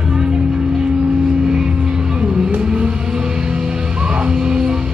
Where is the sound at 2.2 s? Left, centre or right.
Right.